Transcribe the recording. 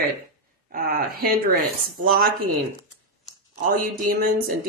hindrance, blocking, all you demons and